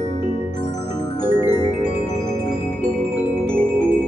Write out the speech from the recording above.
(no speech)